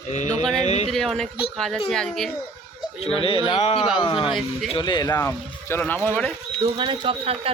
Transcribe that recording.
দোকানের ভিতরে অনেক কিছু কাজ আছে আজকে, চলে এলাম, চলে এলাম। চলো নামো এবারে। দোকানে চপ ছাঁকতে।